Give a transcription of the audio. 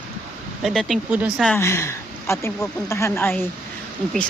Pagdating po dun sa ating pupuntahan ay umpisa.